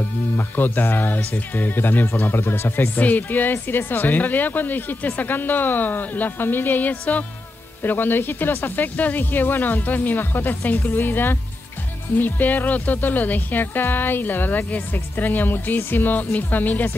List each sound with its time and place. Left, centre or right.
0.4 s speech: left
3.0 s speech: left